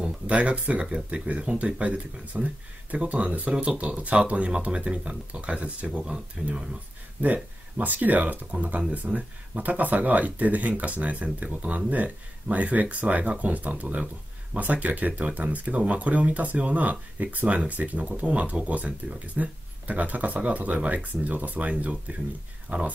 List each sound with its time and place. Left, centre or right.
0.0 s speech: right
7.2 s speech: right